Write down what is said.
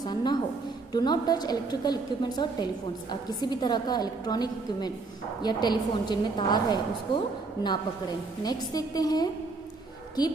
ना हो। Do not touch electrical equipments और टेलीफोन्स। आप किसी भी तरह का इलेक्ट्रॉनिक इक्विपमेंट या टेलीफोन जिनमें तार है उसको ना पकड़ें। नेक्स्ट देखते हैं, कीप।